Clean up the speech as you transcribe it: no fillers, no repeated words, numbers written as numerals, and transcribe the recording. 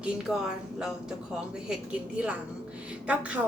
กินก่อนแล้วเจ้าของก็เฮ็ดกินทีหลังกับข้าว